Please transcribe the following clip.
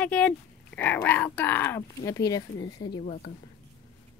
Again. You're welcome. Yeah, Peter definitely said you're welcome.